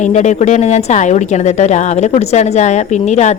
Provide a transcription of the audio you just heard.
അതിന്റെ ഇടയിൽ കൂടെയാണ് ഞാൻ ചായ കുടിക്കണത് കേട്ടോ. രാവിലെ കുടിച്ചാണ് ചായ, പിന്നെ ഈ രാത്രി.